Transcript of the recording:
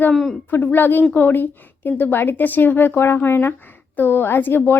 Food blogging করি, কিন্তু বাড়িতে সেইভাবে করা হয় না। তো আজকে বর।